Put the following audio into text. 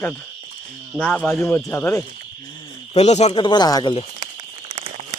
ના, બાજુમાં જ છે આ તો ને. પેલો શોર્ટકટ પણ આગળ લે.